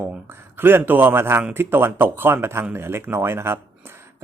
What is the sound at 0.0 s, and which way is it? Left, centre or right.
Speech, right.